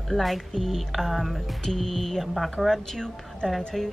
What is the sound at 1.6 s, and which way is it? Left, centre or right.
Speech, centre.